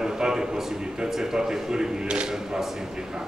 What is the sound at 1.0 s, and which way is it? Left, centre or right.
A man's voice, centre.